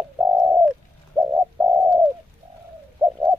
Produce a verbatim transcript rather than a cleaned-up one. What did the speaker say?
(no speech)